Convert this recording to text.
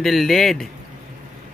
The lid.